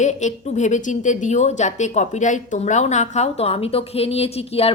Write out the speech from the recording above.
একটু ভেবেচিন্তে দিও যাতে কপিরাইট তোমরাও না খাও। তো আমি তো খেয়ে নিয়েছি, কি আর।